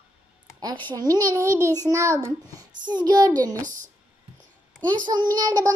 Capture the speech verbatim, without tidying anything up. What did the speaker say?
Arkadaşlar, Minel'e hediyesini aldım. Siz gördünüz. En son Minel de bana